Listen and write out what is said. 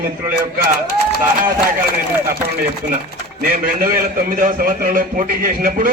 మిత్రుల యొక్క సహాయ సహకారాలు నేను తప్పకుండా చెప్తున్నా. నేను 2009వ సంవత్సరంలో పోటీ చేసినప్పుడు.